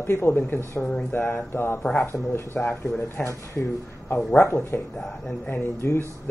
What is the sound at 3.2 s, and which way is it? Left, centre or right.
Speech, centre.